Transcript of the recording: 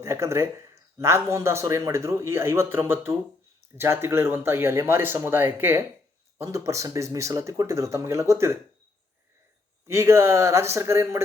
ಯಾಕಂದರೆ ನಾಗಮೋಹನ್ ದಾಸ್ ಅವರು ಏನು ಮಾಡಿದರು, ಈ 59 ಜಾತಿಗಳಿರುವಂಥ ಈ ಅಲೆಮಾರಿ ಸಮುದಾಯಕ್ಕೆ 1% ಮೀಸಲಾತಿ ಕೊಟ್ಟಿದ್ದರು, ತಮಗೆಲ್ಲ ಗೊತ್ತಿದೆ. ಈಗ ರಾಜ್ಯ ಸರ್ಕಾರ ಏನು ಮಾಡಿದೆ?